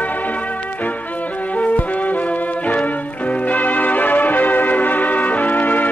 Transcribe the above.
(no speech)